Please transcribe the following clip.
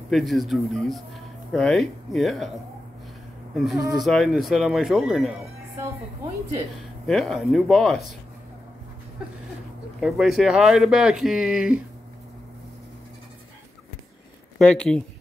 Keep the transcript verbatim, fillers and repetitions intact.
Pidge's duties, right? Yeah. And she's deciding to sit on my shoulder now. Self-appointed. Yeah, new boss. Everybody say hi to Becky. Becky.